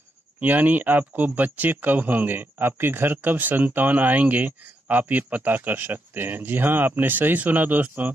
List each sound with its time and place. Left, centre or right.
0.4 s speech: right